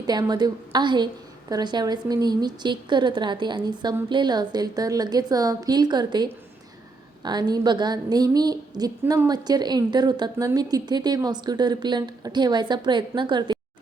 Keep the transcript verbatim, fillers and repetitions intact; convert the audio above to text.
त्यामध्ये आहे. तर अशा वेळेस मी नेहमी चेक करत राहते आणि संपलेलं असेल तर लगेच फील करते. आणि बघा, नेहमी जिथनं मच्छर एंटर होतात ना, मी तिथे ते मॉस्किटो रिपेलंट ठेवायचा प्रयत्न करते.